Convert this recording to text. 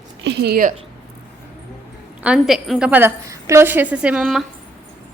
Here. అంతే, ఇంకా పద, క్లోజ్ చేసేసేమమ్మా.